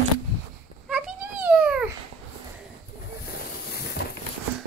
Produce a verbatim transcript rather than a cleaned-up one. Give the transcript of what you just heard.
Happy New Year!